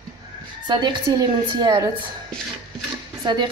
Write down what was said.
صديقتي اللي من تيارت.